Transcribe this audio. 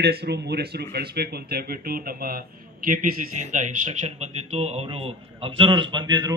ಹೆಸರು ಮೂರ್ ಹೆಸರು ಕಳಿಸ್ಬೇಕು ಅಂತ ಹೇಳ್ಬಿಟ್ಟು ನಮ್ಮ KPCC ಇಂದ ಇನ್ಸ್ಟ್ರಕ್ಷನ್ ಬಂದಿತ್ತು. ಅವರು ಅಬ್ಸರ್ವರ್ಸ್ ಬಂದಿದ್ರು.